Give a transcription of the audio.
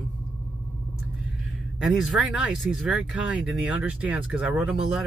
And he's very nice. He's very kind, and he understands because I wrote him a letter.